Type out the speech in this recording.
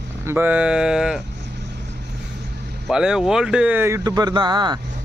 நம்ம பழைய old YouTuber தான்.